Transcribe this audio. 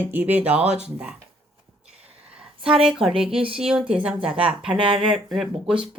입에 넣어준다. 살에 걸리기 쉬운 대상자가 바나나를 먹고 싶어.